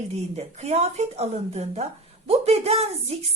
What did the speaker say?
Kıyafet alındığında bu beden.